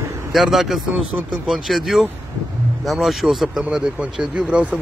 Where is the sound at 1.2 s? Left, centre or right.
Right.